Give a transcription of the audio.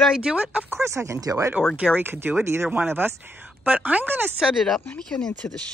I do it? Of course I can do it, or Gary could do it, either one of us. But I'm going to set it up. Let me get into the